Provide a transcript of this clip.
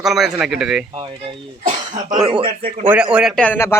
কলম আছে নাকি ওটা রে? ওইটা না।